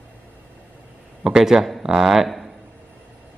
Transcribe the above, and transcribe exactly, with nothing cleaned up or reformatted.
Ok chưa? Đấy.